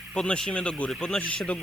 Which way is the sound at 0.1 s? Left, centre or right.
Centre.